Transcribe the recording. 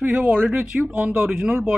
We have already achieved on the original body.